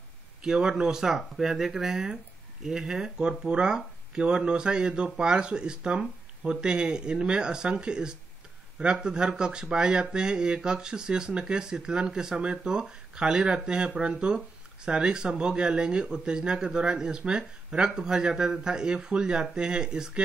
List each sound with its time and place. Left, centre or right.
0.4 s speech: centre